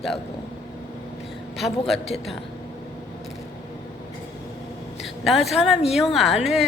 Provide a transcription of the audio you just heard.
다고. 바보 같아 다. 나 사람 이용 안 해.